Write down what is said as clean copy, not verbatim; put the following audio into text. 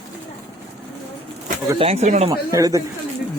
Okay, thanks ರೀ madam ಹೇಳಿದ್ದಕ್ಕೆ.